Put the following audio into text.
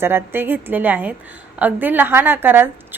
बाजारात ते घेतलेले आहेत. अगदी लहान आकारात.